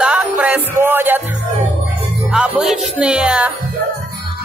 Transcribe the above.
Так происходят обычные.